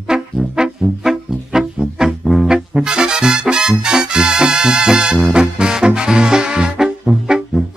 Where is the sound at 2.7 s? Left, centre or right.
Centre.